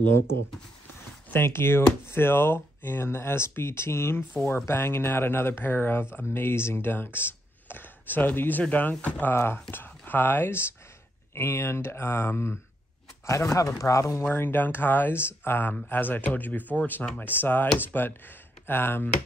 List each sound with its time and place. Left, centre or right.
1.3 s speech: left
9.3 s speech: left
13.3 s speech: left
14.2 s speech: left